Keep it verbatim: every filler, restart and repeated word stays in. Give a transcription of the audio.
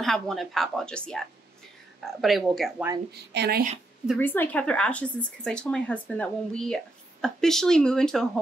Have one of Papaw just yet, uh, but I will get one. And I, the reason I kept their ashes is because I told my husband that when we officially move into a home,